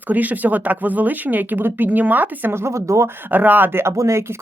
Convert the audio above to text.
Скоріше всього, так, возвеличення, які будуть підніматися, можливо, до ради або на якісь.